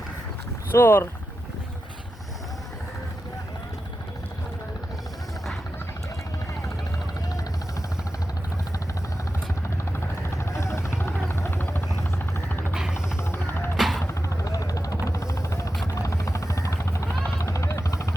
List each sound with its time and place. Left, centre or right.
0.7 s speech: left
10.2 s vehicle: left
10.9 s vehicle: left
12.7 s music: centre
13.2 s music: left
13.7 s music: centre
14.4 s vehicle: left
15.1 s music: left
16.0 s helicopter: left